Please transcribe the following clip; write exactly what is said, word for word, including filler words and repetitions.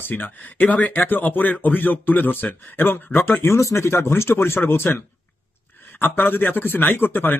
না। এভাবে একে অপরের অভিযোগ তুলে ধরছেন এবং ডক্টর ইউনূস নাকি তার ঘনিষ্ঠ পরিসরে বলছেন, আপনারা যদি এত কিছু নাই করতে পারেন।